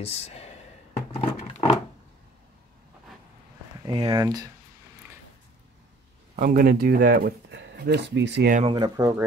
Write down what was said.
And I'm going to do that with this BCM. I'm going to program.